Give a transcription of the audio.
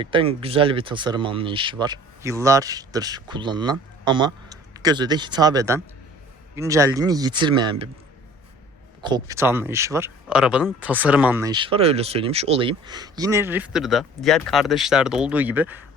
Gerçekten güzel bir tasarım anlayışı var. Yıllardır kullanılan ama göze de hitap eden, güncelliğini yitirmeyen bir kokpit anlayışı var. Arabanın tasarım anlayışı var, öyle söylemiş olayım. Yine Rifter'da diğer kardeşlerde olduğu gibi.